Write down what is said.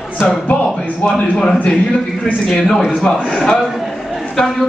So Bob is one idea. You look increasingly annoyed as well. Daniel.